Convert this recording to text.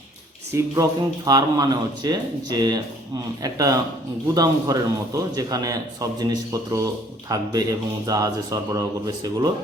Ship broking farm মানে হচ্ছে যে একটা গুদাম ঘরের মতো, যেখানে সব জিনিসপত্র থাকবে এবং জাহাজে সরবরাহ করবে সেগুলো।